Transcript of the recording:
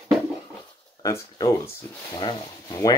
That's, oh, it's, wow.